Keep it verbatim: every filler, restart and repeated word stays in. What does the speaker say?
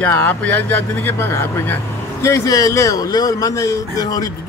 Ya, pues ya, ya tiene que pagar, pues ya. ¿Qué dice Leo? Leo, el manager de Jorito.